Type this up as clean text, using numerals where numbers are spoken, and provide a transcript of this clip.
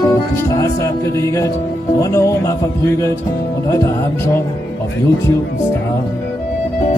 Die Straße abgeriegelt und Oma verprügelt und heute Abend schon auf YouTube ein Star.